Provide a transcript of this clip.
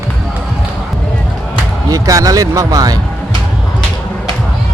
มีการละเล่นมากมาย